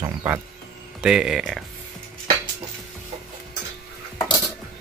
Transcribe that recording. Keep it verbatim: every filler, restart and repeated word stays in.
Empat T E F.